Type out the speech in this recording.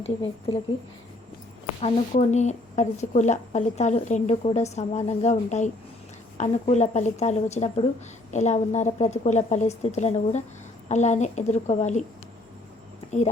వ్యక్తులకి అనుకోని ప్రతికూల ఫలితాలు రెండు కూడా సమానంగా ఉంటాయి. అనుకూల ఫలితాలు వచ్చినప్పుడు ఎలా ఉన్నారో ప్రతికూల పరిస్థితులను కూడా అలానే ఎదుర్కోవాలి. ఈ.